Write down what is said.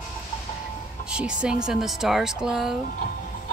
She Sings in the Stars Glow.